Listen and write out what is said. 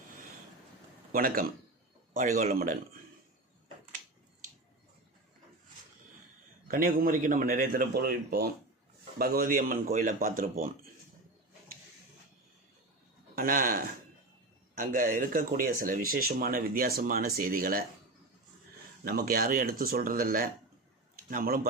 வணக்கம், வாழ்க வளமுடன். கன்னியாகுமரிக்கு நம்ம நிறைய தடவை போயிருப்போம், பகவதி அம்மன் கோயிலை பார்த்துருப்போம். ஆனால் அங்கே இருக்கக்கூடிய சில விசேஷமான வித்தியாசமான செய்திகளை நமக்கு யாரும் எடுத்து சொல்கிறதில்ல, நம்மளும்.